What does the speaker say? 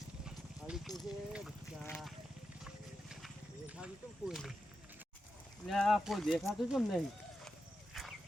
ખાલી તો છે રિક્ષા. દેખાતું કેમ કોઈ નહીં? એટલે આ કોઈ દેખાતું કેમ નહીં?